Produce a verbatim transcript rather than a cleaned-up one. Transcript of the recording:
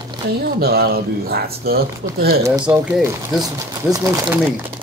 Hey, y'all know I don't do hot stuff. What the heck? That's okay. This, this one's for me.